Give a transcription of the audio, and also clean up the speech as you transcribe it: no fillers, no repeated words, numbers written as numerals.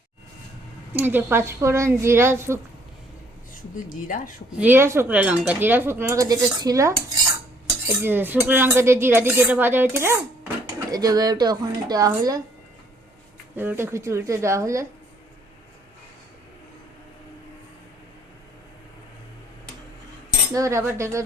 এই যে পাঁচফোড়ন জিরা, শুধু জিরা, শুকনো জিরা শুকনো লঙ্কা, জিরা শুকনো লঙ্কা যেটা ছিল, এই যে শুকনো লঙ্কা দিয়ে জিরা দিয়ে যেটা ভাজা হয়েছিল, এই যে ওটা ওখানে দেওয়া হলো, ওটা খিচুড়িতে দেওয়া হলো। এবার আবার ঢেকে।